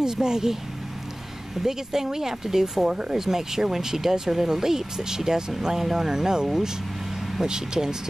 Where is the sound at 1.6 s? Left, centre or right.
Centre.